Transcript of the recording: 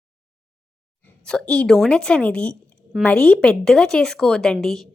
So ఈ donuts అనేది మరీ పెద్దగా చేసుకోవద్దండి.